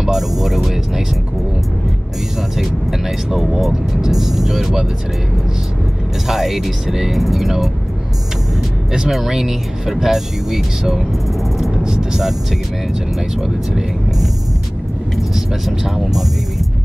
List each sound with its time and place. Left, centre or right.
0.0 s music: centre
2.5 s vehicle: centre
6.2 s speech: centre
9.1 s speech: centre
15.3 s speech: centre